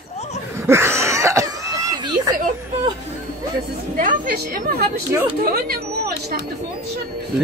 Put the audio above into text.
Auf der Wiese irgendwo. Das ist nervig, immer habe ich diesen Ton im Ohr. Ich dachte vorhin schon.